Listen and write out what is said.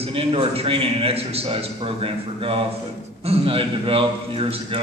It's an indoor training and exercise program for golf that I developed years ago.